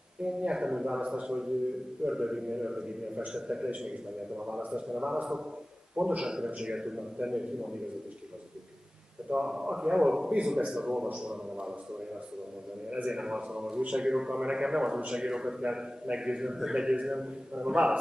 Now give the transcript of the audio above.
Én nyertem úgy választást, hogy ördögibbnél ördögibbnél festettek le, és mégis megnyertem a választást, mert a választók pontosan különbséget tudnak tenni, hogy ki mond igazat és ki hazudik. Tehát aki bízzuk ezt az olvasóra, meg a választóra, én azt tudom mondani. Én ezért nem harcolom az újságírókkal, mert nekem nem az újságírókat kell meggyőznöm, vagy legyőznöm, hanem a választókat.